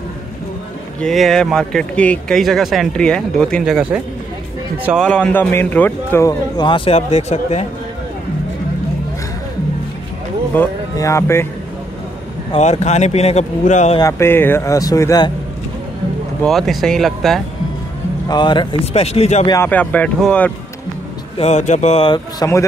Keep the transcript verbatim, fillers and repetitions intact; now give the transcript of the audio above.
ये है मार्केट की कई जगह से एंट्री है, दो तीन जगह से। It's all on the main road, तो वहाँ से आप देख सकते हैं यहाँ पे। और खाने पीने का पूरा यहाँ पे सुविधा है, तो बहुत ही सही लगता है। और स्पेशली जब यहाँ पे आप बैठो और जब समुद्र।